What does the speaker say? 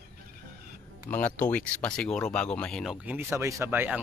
Mga 2 weeks pa siguro bago mahinog. Hindi sabay-sabay ang